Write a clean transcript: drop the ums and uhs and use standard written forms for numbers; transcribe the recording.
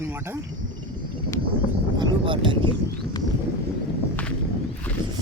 అనమాట అలుగు బారడానికి.